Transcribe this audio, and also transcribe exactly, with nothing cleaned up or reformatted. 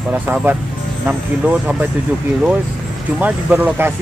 Para sahabat, enam kilo sampai tujuh kilo, cuma berlokasi.